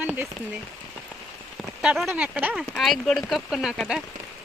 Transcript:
అనిపిస్తుంది? తడవడం ఎక్కడ? గొడుగు కప్పుకున్నావు కదా.